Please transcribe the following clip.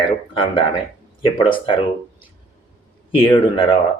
అందామె. ఎప్పుడొస్తారు? 7:30.